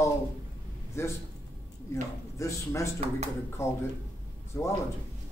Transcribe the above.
This, you know, this semester we could have called it zoology.